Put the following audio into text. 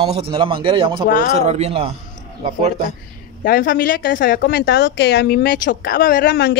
Vamos a tener la manguera y vamos a poder cerrar bien la puerta. Ya ven, familia, que les había comentado que a mí me chocaba ver la manguera.